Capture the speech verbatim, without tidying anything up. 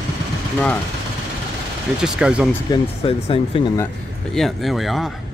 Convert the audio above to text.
Right. It just goes on again to say the same thing and that. But yeah, there we are.